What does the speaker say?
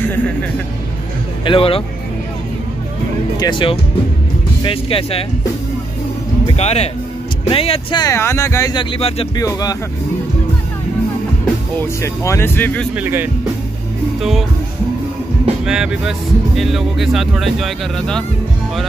Hello करो, कैसे हो? फेस्ट कैसा है? बेकार है? नहीं अच्छा है, आना गाइस अगली बार जब भी होगा। ओह shit, honest reviews मिल गए। तो मैं अभी बस इन लोगों के साथ थोड़ा एंजॉय कर रहा था और।